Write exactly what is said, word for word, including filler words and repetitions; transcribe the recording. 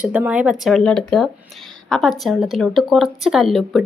ശുദ്ധമായ പച്ചവെള്ളം എടുക്കുക. ആ പച്ചവെള്ളത്തിലോട്ട് കുറച്ച് കല്ലുപ്പ്.